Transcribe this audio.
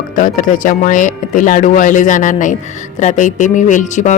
तर त्याच्यामुळे ते लाडू वळले जाणार नाहीत. तर आता इथे मी वेलची पावडर.